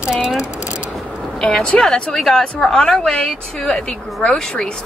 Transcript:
Thing. And so yeah, that's what we got. So we're on our way to the grocery store.